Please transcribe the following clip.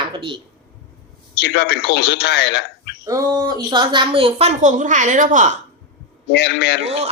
ามกันอีก คิดว่าเป็นโค้งสุดท้ายละ โอ้ อีกสองสามมื้อฟันโค้งสุดท้ายเลยเนาะพ่อ แม่นแม่น โอ้